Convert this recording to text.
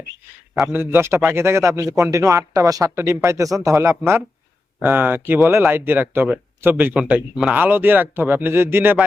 আপনি যদি 10টা পাখি থাকে, তা আপনি যদি কন্টিনিউ 8টা বা 7টা ডিম পাইতেছেন, তাহলে আপনার কি বলে লাইট দিয়ে রাখতে হবে 24 ঘন্টায়, মানে আলো দিয়ে রাখতে হবে। আপনি যদি দিনে